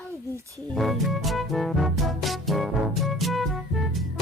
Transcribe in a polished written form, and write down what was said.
দিছি।